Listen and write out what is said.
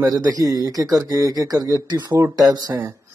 मेरे देखिए एक एक करके 84 टैब्स हैं।